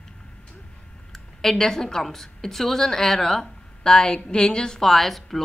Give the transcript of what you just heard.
It doesn't come. It shows an error like dangerous files.